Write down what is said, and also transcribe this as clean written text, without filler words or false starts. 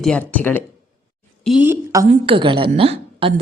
ವಿದ್ಯಾರ್ಥಿಗಳೇ, ಈ ಅಂಕಗಳನ್ನು.